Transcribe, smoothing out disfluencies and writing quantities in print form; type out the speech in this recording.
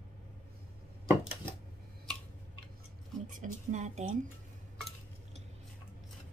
Mix ulit natin.